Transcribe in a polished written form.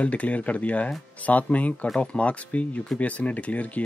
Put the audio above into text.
Declare कर दिया है। साथ में ही cut off marks भी यूकेपीएससी ने डिक्लेयर किए।